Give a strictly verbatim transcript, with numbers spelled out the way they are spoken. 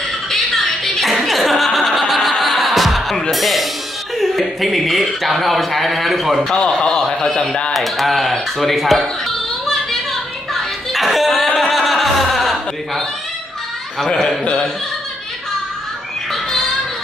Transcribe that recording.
พี่ต่อยตี ทำเล่ เทคนิคนี้จำแล้วเอาไปใช้นะฮะทุกคน เขาออกเขาออกให้เขาจำได้ อ่าสวัสดีครับ สวัสดีค่ะพี่ต่อย สวัสดีครับ อะไร เขิน